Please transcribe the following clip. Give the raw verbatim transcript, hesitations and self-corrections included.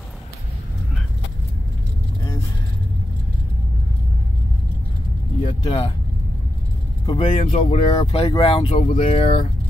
And you got uh, pavilions over there, playgrounds over there.